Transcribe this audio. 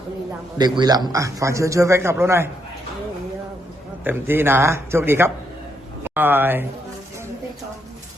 บุรีรัมย์ เด็กบุรีรัมย์อ่ะฝากเชิญชวนแฟนคลับเราหน่อย เต็มที่นะ โชคดีครับ บาย ผมเป็นทอง